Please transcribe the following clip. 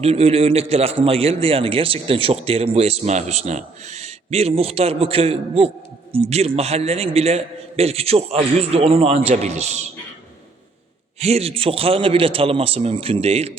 Dün öyle örnekler aklıma geldi yani gerçekten çok derin bu Esma-i Hüsna. Bir muhtar bu köy, bu bir mahallenin bile belki çok az %10'unu anca bilir. Her sokağını bile tanıması mümkün değil.